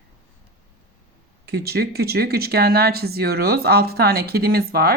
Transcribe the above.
Küçük küçük üçgenler çiziyoruz. 6 tane kedimiz var.